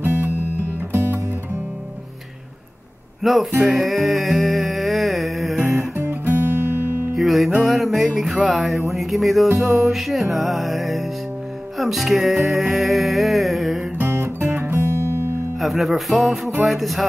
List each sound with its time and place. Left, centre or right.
0.0 s music: right
3.2 s speech: centre
3.6 s a sound: centre
5.9 s guitar: right
7.2 s music: centre
13.9 s guitar: right
15.6 s music: centre